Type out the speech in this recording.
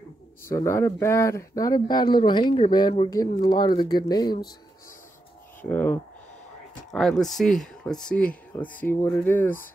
So not a bad little hanger, man. We're getting a lot of the good names. So, all right, let's see. Let's see what it is.